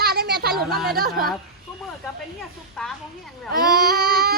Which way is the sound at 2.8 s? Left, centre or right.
Centre.